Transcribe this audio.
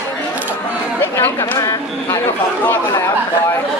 เรียกน้องกลับมา ถ่ายไปสองข้อกันแล้วบอย